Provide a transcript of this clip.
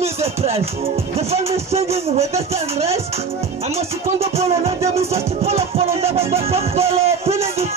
Me the price. The family singing with the sunrise. Amosikondo polo nande muso polo polo ndaba polo. Feeling.